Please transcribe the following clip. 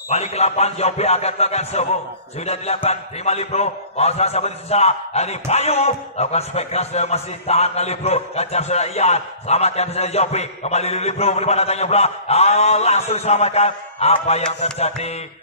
Balik ke 8, Yopi akan melakukan serve. Sudah dilakukan, terima Libro. Mau serang sampai di sana. Ini Bayu lakukan spek keras dan masih tahan kali Libro. Kejar sudah Ian. Selamatkan saja Yopi. Kembali Libro menerima datangnya bola. Oh, langsung selamatkan. Apa yang terjadi?